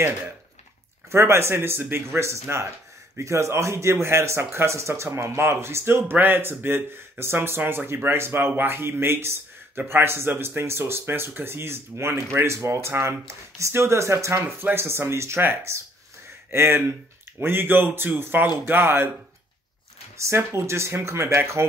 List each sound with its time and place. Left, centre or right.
1.1 s speech: right
20.2 s speech: right